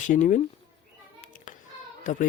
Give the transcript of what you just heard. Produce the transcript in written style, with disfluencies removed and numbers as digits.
বসিয়ে নেবেন। তারপরে।